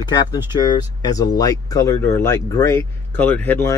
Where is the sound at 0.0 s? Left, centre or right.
Centre.